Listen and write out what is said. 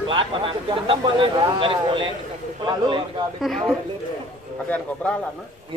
Plat warna tetap dengan garis poleng, poleng-poleng. Pakaian kobra lah, nah.